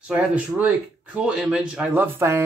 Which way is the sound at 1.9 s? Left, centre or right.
Right.